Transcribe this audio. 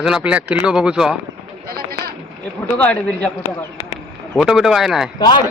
अजून आपल्या किल्लो बघूचो. फोटो काढ बिरजा, फोटो काढ. फोटो बिटो काय नाही. काढ.